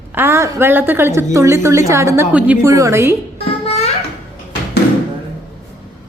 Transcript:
ആ വെള്ളത്തിൽ കളിച്ച് തുള്ളി തുള്ളി ചാടുന്ന കുഞ്ഞിപ്പുഴുവാണോ ഈ?